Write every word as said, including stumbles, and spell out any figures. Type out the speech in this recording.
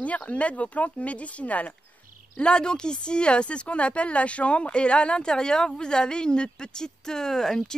Venir mettre vos plantes médicinales. Là donc ici, c'est ce qu'on appelle la chambre, et là à l'intérieur vous avez une petite, euh, une petite